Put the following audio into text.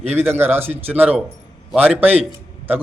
ఏ విధంగా రాసించున్నారో వారిపై తగు.